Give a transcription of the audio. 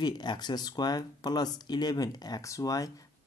X square plus 11xy।